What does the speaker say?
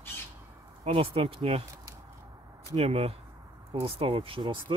A następnie tniemy pozostałe przyrosty.